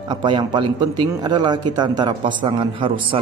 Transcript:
Apa yang paling penting adalah kita antara pasangan harus saling.